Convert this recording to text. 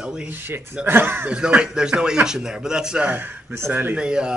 Shit. No, there's no H in there, but that's been a.